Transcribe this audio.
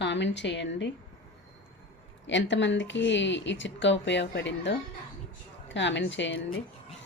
Comment చేయండి. ఎంతమందికి ఈ చిట్కా ఉపయోగపడిందో కామెంట్ చేయండి.